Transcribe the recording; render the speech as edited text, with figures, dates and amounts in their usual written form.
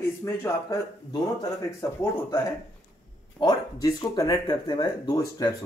इसमें जो आपका दोनों तरफ एक सपोर्ट होता है और जिसको कनेक्ट करते हुए दो स्ट्रैप्स।